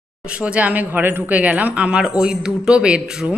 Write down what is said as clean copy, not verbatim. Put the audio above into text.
সোজা আমি ঘরে ঢুকে গেলাম। আমার ওই দুটো বেডরুম।